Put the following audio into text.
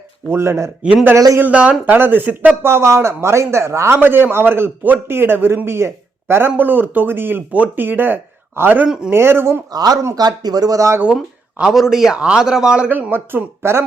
உள்ளனர். இந்த நிலையில்தான் தனது சித்தப்பாவான மறைந்த ராமஜெயம் அவர்கள் போட்டியிட விரும்பிய பெரம்பலூர் தொகுதியில் போட்டியிட அருண் நேருவும் ஆர்வம் காட்டி வருவதாகவும் அவருடைய ஆதரவாளர்கள் மற்றும்